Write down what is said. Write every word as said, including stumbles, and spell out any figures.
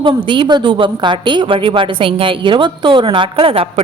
தீப தூபம் காட்டி வழிபாடு செய்யுங்க. இருபத்தோரு நாட்கள் அது அப்படி.